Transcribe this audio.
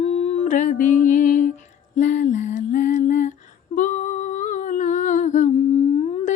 ரதியே லல லல பூலோகம்.